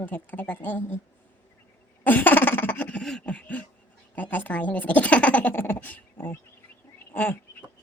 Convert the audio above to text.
다 될 것 같은데. 다시 통하기 힘들 수도 있겠다. 예.